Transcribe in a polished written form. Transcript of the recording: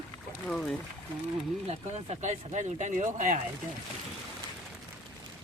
होय. म्हणून सकाळी सकाळी उठान येऊ काय आहे.